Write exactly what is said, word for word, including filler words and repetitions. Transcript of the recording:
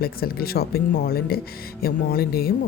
അല്ലെങ്കിൽ ഷോപ്പിംഗ് മാളിന്റെ മാളിന്റെയും.